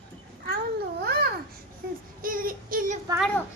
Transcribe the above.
ಅವನು ಇಲ್ಲಿ ಇಲ್ಲಿ ಬಾರೋ.